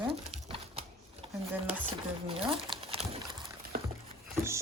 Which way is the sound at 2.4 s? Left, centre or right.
Centre.